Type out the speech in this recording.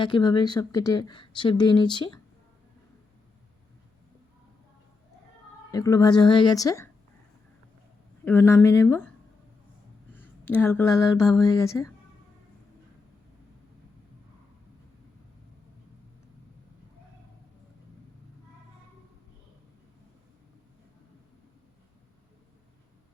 একইভাবে সব কেটে শেপ দিয়ে নিচ্ছি। এগুলো ভাজা হয়ে গেছে, এবার নামিয়ে নেব। হালকা লাল লাল ভাব হয়ে গেছে।